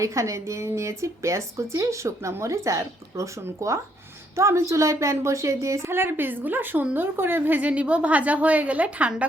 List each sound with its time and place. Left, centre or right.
0.0 s a woman's voice: right; by 9.2 s centre